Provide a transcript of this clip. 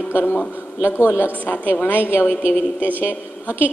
કર્મ લગોલગ સાથે વણાઈ ગયા હોય તેવી રીતે છે. હકીકત.